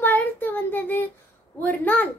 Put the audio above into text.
வளர்த்து வந்தது. ஒரு நாள்